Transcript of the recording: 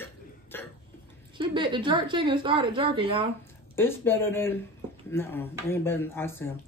She bit the jerk chicken and started jerking, y'all. It's better than, no, ain't better than oxtail.